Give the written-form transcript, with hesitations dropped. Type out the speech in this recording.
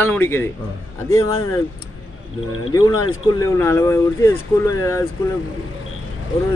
முடிக்குது. அதே மாதிரி இந்த லீவு நாள், ஸ்கூல் லீவு நாள் ஒரு ஸ்கூலில் ஒரு.